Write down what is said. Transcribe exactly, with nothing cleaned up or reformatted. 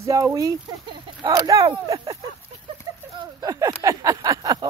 Zoe. Oh, no.